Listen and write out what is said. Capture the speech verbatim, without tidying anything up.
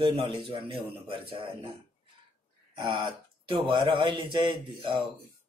नलेजवान नै हुनुपर्छ होइन। त्यो भएर अहिले चाहिँ।